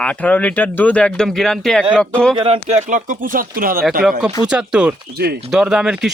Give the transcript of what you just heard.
18 litre দুধ একদম guarantee, 1 লক্ষ গ্যারান্টি 1,75,000। 1,75,000। জি। দরদামের কি?